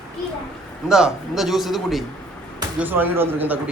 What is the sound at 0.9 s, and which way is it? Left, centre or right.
A man's voice, centre.